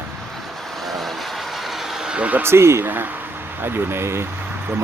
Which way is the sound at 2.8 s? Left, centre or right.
Right.